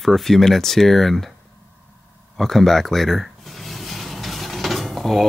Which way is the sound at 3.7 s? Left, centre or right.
Centre.